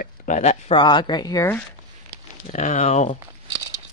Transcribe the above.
By that frog right here. Now.